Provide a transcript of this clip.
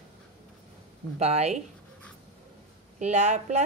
By Laplace.